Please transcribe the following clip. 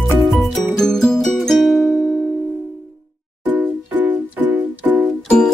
(no speech)